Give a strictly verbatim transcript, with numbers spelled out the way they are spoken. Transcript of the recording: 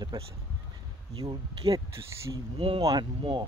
The person. You'll get to see more and more.